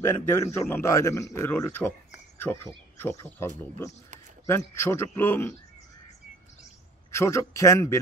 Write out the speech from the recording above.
Benim devrimci olmamda ailemin rolü çok, çok, çok, çok, çok fazla oldu. Ben çocukken bile.